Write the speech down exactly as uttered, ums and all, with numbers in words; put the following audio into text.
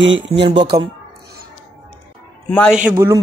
Ñeel mbokkam maa yuhibbu lu.